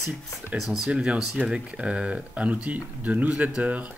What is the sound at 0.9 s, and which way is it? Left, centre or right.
Mantra, centre.